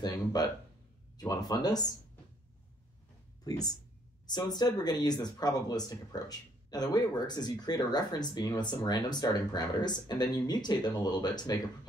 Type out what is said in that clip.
Thing, but do you want to fund us? Please. So instead, we're going to use this probabilistic approach. Now, the way it works is you create a reference bean with some random starting parameters, and then you mutate them a little bit to make a